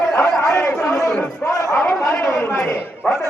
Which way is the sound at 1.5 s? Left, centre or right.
Left.